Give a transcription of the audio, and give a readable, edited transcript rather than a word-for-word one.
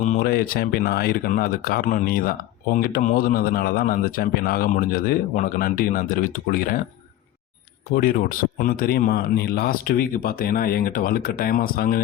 முறை சாம்பியன் ஆயிருக்கேன்னா அது காரணம் நீ தான். உங்ககிட்ட மோதுனதுனால தான் நான் அந்த சாம்பியன் ஆக முடிஞ்சது. உனக்கு நன்றி நான் தெரிவித்துக் கொள்கிறேன். கோடி ரோட்ஸ், ஒன்று தெரியுமா? நீ லாஸ்ட் வீக் பார்த்தீங்கன்னா என்கிட்ட வலுக்கட்டாயமாக.